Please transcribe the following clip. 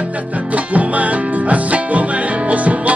Hasta Tucumán, así comemos un.